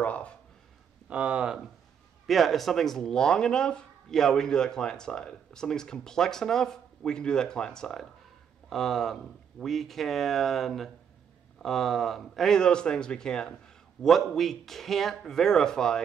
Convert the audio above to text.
Off. Yeah, if something's long enough, yeah, we can do that client side. If something's complex enough, we can do that client side. We can, any of those things we can. What we can't verify